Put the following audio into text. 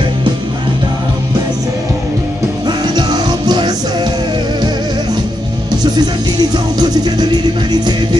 Un homme pressé. Je suis un militant quotidien de l'inhumanité.